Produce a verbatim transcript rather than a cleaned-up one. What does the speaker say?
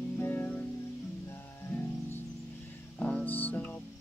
Their lives. I saw.